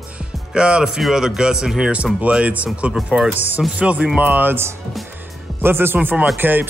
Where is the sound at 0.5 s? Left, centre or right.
Centre.